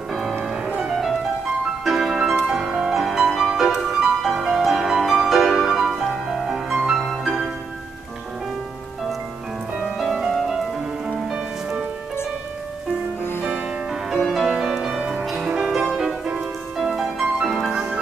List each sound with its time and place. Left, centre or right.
0.1 s music: centre
0.4 s music: right
1.9 s music: centre
2.5 s music: centre
9.8 s music: centre
14.2 s music: centre
15.0 s music: centre
15.2 s music: centre